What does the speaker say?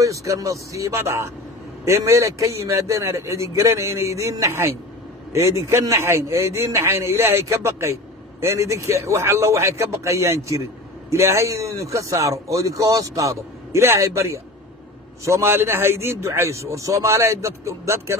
Qoyskan masiibada ah ee meela ka yimaadeen aan cidigaranayna, idiin naxayn, ee idinka naxayn, ee idiin naxayn, Ilaahay ka baqayn, een idinka wax alla waxay ka baqayaan jirin, Ilaahay inuu idinka saaro oo idinka hoos qaado. Ilaahay barya, Soomaalina ha idiin ducayso. War Soomaaliya dadkan.